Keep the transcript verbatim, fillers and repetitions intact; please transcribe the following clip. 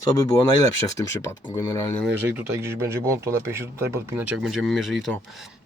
Co by było najlepsze w tym przypadku generalnie. No jeżeli tutaj gdzieś będzie błąd, to lepiej się tutaj podpinać, jak będziemy mierzyli to.